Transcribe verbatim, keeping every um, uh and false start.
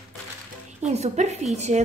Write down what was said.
In superficie.